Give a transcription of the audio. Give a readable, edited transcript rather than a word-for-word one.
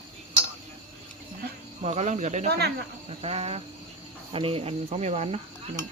หม้อกำลังเดือดเลยนะคะ นะคะ อันนี้อันของแม่หวานเนาะพี่น้อง